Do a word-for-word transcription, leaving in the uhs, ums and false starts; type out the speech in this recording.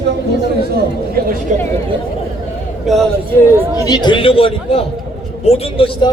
법원에서 구경을 시켰거든요. 그러니까 이게 일이 되려고 하니까 모든 것이 다.